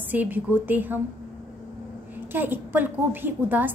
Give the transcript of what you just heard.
से भिगोते हम? क्या एक पल को भी उदास।